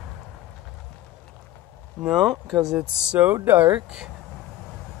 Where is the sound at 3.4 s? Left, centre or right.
Right.